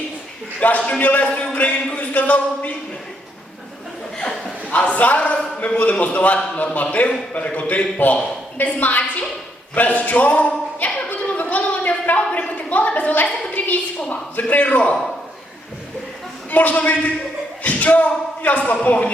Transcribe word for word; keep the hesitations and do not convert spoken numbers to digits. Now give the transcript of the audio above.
Я ж тобі Лесею Українкою сказав обідне. А зараз ми будемо здавати норматив перекоти поле. Без матів? Без чого? Як ми будемо виконувати вправу перекоти поле без Олеся Петрівського? Закрий рот. Можна вийти? Що? Ясла повні.